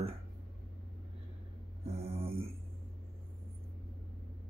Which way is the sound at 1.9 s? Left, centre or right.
Right.